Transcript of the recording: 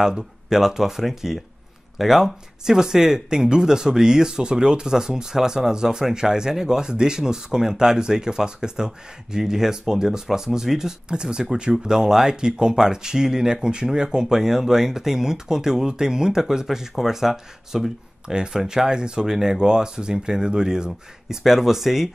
Pela tua franquia. Legal? Se você tem dúvidas sobre isso ou sobre outros assuntos relacionados ao franchising e a negócios, deixe nos comentários aí que eu faço questão de responder nos próximos vídeos. E se você curtiu, dá um like, compartilhe, né? Continue acompanhando, ainda tem muito conteúdo, tem muita coisa para a gente conversar sobre franchising, sobre negócios, empreendedorismo. Espero você aí.